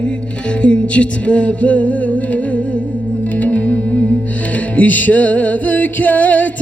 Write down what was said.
İncitme beni. İşevket.